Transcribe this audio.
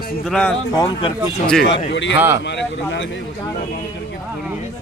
Vasundhara form करके जी हाँ। Vasundhara form करके पूरी है।